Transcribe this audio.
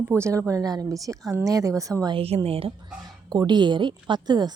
പൂജകൾ പുനരാരംഭിച്ച് അന്നേ ദിവസം വൈകുന്നേരം കൊടിയേറി 10 ദിവസം.